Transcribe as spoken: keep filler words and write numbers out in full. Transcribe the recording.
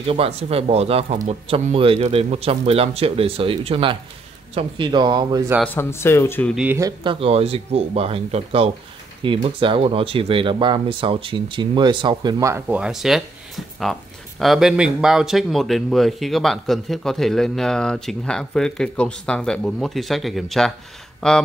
Các bạn sẽ phải bỏ ra khoảng một trăm mười cho đến một trăm mười lăm triệu để sở hữu chiếc này. Trong khi đó với giá săn sale trừ đi hết các gói dịch vụ bảo hành toàn cầu thì mức giá của nó chỉ về là ba mươi sáu chín chín mươi sau khuyến mãi của i xê ét. Đó. À, bên mình bao check một đến mười, khi các bạn cần thiết có thể lên uh, chính hãng Frederique Constant tại bốn mươi mốt Thi Sách để kiểm tra. À,